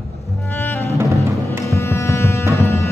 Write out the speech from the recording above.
(no speech)